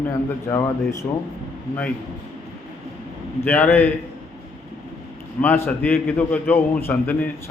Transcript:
અંદર જવા દઈશું નહીં. જ્યારે મા સતીએ કીધું કે જો હું સંતની.